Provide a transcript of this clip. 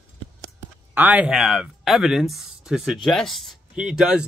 I have evidence to suggest he does.